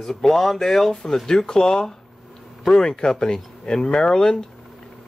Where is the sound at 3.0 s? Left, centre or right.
Centre.